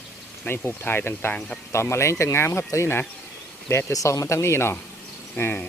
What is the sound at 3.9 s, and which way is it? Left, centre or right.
Speech, left.